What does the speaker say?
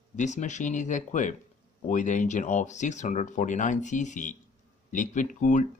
This machine is equipped with an engine of 649cc liquid-cooled